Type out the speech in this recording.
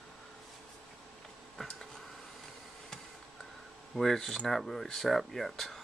Which is not really set up yet.